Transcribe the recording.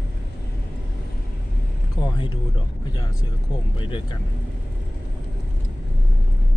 ก็ให้ดูดอกพญาเสือโคร่งไปด้วยกัน